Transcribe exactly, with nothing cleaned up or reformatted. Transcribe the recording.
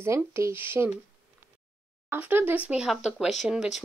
Representation. After this, we have the question which